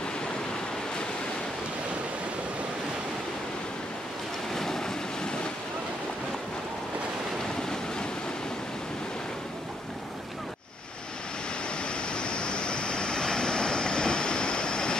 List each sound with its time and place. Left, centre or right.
4.6 s waves: centre
11.8 s vehicle: left